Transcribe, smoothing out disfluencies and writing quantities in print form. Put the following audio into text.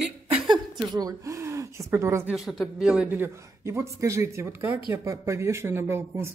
Тяжелый. Сейчас пойду развешу это белое белье. И вот скажите, вот как я повешаю на балкон?